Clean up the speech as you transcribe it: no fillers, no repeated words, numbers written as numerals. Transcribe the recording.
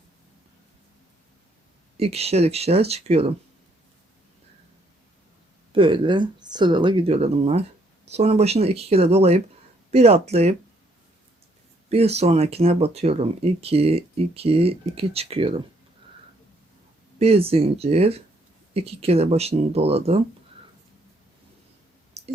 İkişer ikişer çıkıyorum. Böyle sıralı gidiyor hanımlar. Sonra başını iki kere dolayıp bir atlayıp bir sonrakine batıyorum. 2 2 2 çıkıyorum. Bir zincir, iki kere başını doladım.